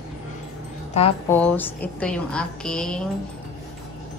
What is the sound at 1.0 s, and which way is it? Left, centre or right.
Speech, centre.